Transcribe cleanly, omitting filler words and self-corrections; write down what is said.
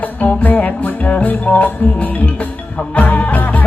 โอ้แม่คุณเอ๋ยมองพี่ทำไม